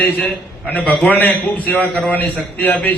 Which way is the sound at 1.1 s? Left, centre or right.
Left.